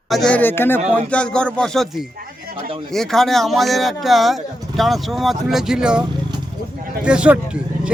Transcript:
আমাদের এখানে 50 ঘর বসতি। এখানে আমাদের একটা ট্রান্সফর্মার তুলেছিল 63।